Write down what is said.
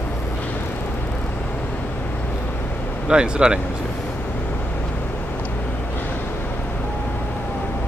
ラインすられへんし。